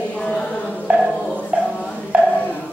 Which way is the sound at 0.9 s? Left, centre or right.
Centre.